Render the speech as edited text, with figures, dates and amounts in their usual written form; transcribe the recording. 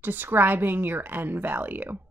describing your n value.